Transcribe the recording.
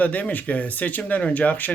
Demiş ki seçimden önce Akşener